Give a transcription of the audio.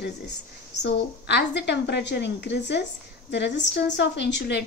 Increases. So as the temperature increases, the resistance of insulator.